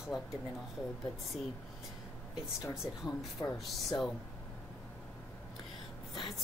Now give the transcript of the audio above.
Collective in a whole, but see, it starts at home first. So that's